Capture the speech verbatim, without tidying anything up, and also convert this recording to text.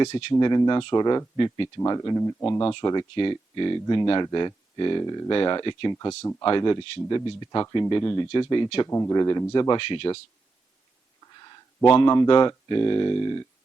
Seçimlerinden sonra büyük bir ihtimal önüm, ondan sonraki e, günlerde e, veya Ekim, Kasım aylar içinde biz bir takvim belirleyeceğiz ve ilçe kongrelerimize başlayacağız. Bu anlamda e,